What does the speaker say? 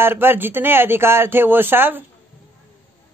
पर जितने अधिकार थे वो सब।